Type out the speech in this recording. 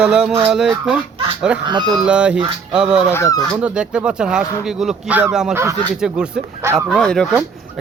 আসসালামু আলাইকুম রহমতুল্লাহি আবরাকাতুহু। বন্ধু দেখতে পাচ্ছেন হাঁস মুরগিগুলো কীভাবে আমার পিছে পিছে ঘুরছে। আপনারা এরকম।